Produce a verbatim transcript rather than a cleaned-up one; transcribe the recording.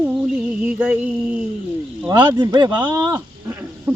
ભૂલી ગઈ. વાહ દીનભાઈ વાહ.